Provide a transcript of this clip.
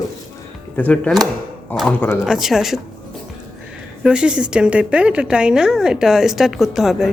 এটা টেনে অন করা যাবে। আচ্ছা, রশি সিস্টেম টাইপের, এটা টাইনা, এটা স্টার্ট করতে হবে।